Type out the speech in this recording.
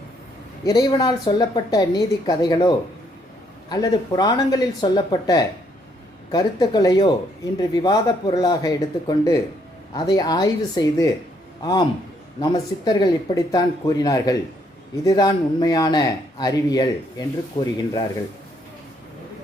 இறைவனால் சொல்லப்பட்ட நீதி கதைகளோ அல்லது புராணங்களில் சொல்லப்பட்ட கருத்துக்களையோ இன்று விவாத பொருளாக எடுத்துக்கொண்டு அதை ஆய்வு செய்து, ஆம், நம்ம சித்தர்கள் இப்படித்தான் கூறினார்கள், இதுதான் உண்மையான அறிவியல் என்று கூறுகின்றார்கள்.